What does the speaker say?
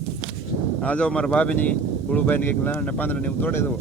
આ જો મારા ભાભીની, ગુળુભાઈની કંઈક લહણ ને પાંદડા ને એવું તોડે. તો.